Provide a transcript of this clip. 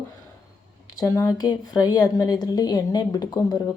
ಚೆನ್ನಾಗಿ ಫ್ರೈ ಆದಮೇಲೆ ಇದರಲ್ಲಿ ಎಣ್ಣೆ ಬಿಡ್ಕೊಂಬರ್ಬೇಕು.